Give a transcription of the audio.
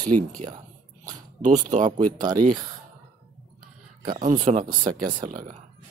तस्लीम किया। दोस्तों, आपको ये तारीख़ का अनसुना किस्सा कैसा लगा?